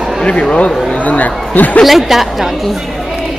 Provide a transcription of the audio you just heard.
What if you rolled it, he's in there. I like that doggy.